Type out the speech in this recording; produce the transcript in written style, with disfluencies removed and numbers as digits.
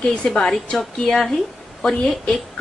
के इसे बारीक चॉप किया है और ये 1 कप।